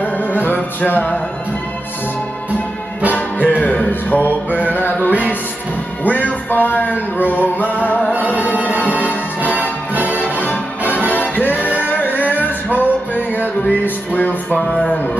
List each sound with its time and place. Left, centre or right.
0.0 s music: left
3.1 s music: left
6.0 s a sound: left
9.6 s music: right
11.9 s music: left